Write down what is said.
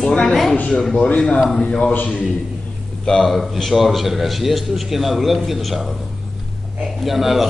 Μπορεί να μειώσει τις ώρες εργασίας τους και να δουλεύουν και το Σάββατο. Για να